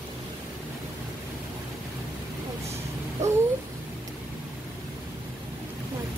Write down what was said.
Oh, my.